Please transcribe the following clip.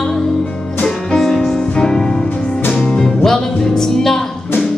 Well, if it's not